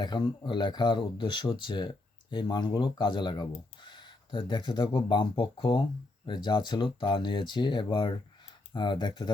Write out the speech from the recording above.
লেখার উদ্দেশ্য হচ্ছে এই মানগুলো কাজে লাগাবো। তাই দেখতে থাকো, বাম পক্ষ যা ছিল তা নিয়েছি। এবার দেখতে থাকো।